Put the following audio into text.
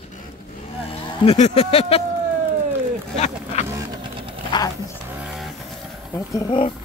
What the fuck?